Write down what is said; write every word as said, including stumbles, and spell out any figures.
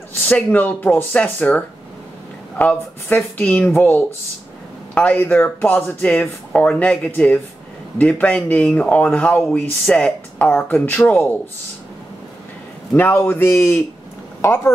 signal processor of fifteen volts, either positive or negative, depending on how we set our controls. Now the operator